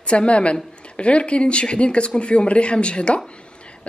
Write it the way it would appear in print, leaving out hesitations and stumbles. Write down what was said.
تماما، غير كاينين شي وحدين كتكون فيهم الريحة مجهده.